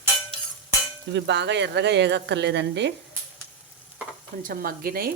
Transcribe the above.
ఇవి బాగా ఎర్రగా ఏగక్కర్లేదండి, కొంచెం మగ్గినాయి.